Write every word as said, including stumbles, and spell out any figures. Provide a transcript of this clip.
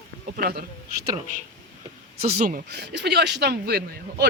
Оператор, що ти робиш? Зазумив. Я сподіваюся, що там видно його.